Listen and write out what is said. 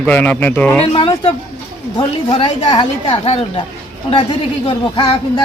করেন আপনি তো মনের মানুষ তো ধরলি ধরাই যায় হালিতে 18টা, ওটা ধরে কি করবো, খাওয়া পিন্দা।